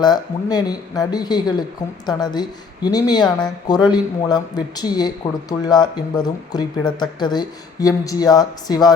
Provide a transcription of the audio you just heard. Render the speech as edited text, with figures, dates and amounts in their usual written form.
முன்னணி நடிகைகளுக்கும் தனது இனிமையான குரலின் மூலம் வெற்றியை கொடுத்துள்ளார் என்பதும் குறிப்பிடத்தக்கது. எம்ஜிஆர், சிவாஜி.